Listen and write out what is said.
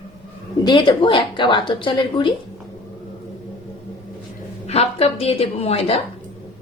দিয়ে দেবো 1 কাপ আতপ চালের গুঁড়ি, হাফ কাপ দিয়ে দেবো ময়দা।